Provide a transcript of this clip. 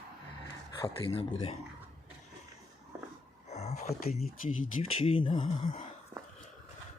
Хатина буде. А в хатині тій дівчина.